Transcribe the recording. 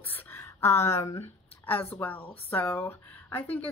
as well. So I think